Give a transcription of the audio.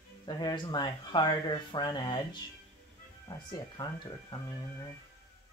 So here's my harder front edge. I see a contour coming in there.